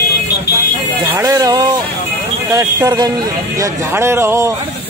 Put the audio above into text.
झाड़े रहो कलेक्टरगंज या झाड़े रहो।